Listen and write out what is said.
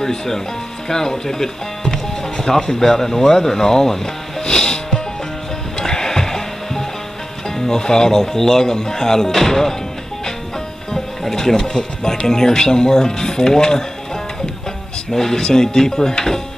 Pretty soon. It's kind of what they've been talking about in the weather and all, and I don't know if I ought to lug them out of the truck and try to get them put back in here somewhere before the snow gets any deeper.